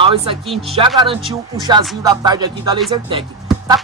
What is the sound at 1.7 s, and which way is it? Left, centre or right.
Music, centre.